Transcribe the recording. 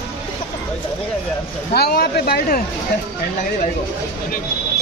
हाँ, वहाँ पे बैठ। लग रही भाई को।